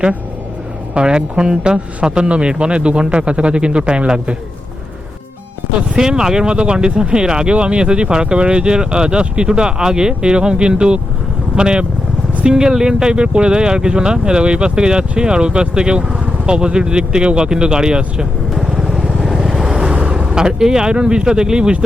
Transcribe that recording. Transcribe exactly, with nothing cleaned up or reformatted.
আর এক ঘন্টা সাতান্ন মিনিট, মানে দু ঘন্টার কাছাকাছি কিন্তু টাইম লাগবে। তো সেম আগের মতো কন্ডিশন, এর আগেও আমি এসেছি ফারাক্কা ব্যারেজের জাস্ট কিছুটা আগে, এরকম কিন্তু মানে সিঙ্গেল লেন টাইপের করে দেয়, আর কিছু না। এ দেখো, এই পাশ থেকে যাচ্ছি আর ওই পাশ থেকেও অপোজিট দিক থেকেও কিন্তু গাড়ি আসছে। আর এই আয়রন ব্রিজটা দেখলেই বুঝতে